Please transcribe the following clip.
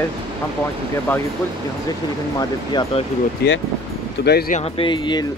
हम पहुंच चुके हैं बागीपुल, जहाँ से श्रीखंड महादेव की यात्रा शुरू होती है। तो गाइस यहाँ पे ये